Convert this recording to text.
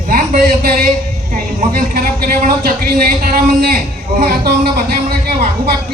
રામ ભાઈ, અત્યારે મગજ ખરાબ કર્યા વાળો ચકરી નહીં તારા મને. આ તો અમને બધા હમણાં કે વાઘુબા.